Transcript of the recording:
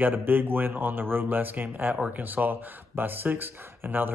Got a big win on the road last game at Arkansas by 6, and now they're